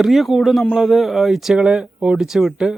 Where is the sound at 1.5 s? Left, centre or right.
Centre.